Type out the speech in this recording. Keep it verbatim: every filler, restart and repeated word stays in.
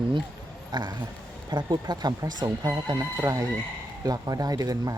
อ่าพระพุทธพระธรรมพระสงฆ์พระรัตนตรัยเราก็ได้เดินมา